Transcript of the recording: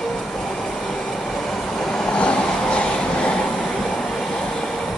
(no speech)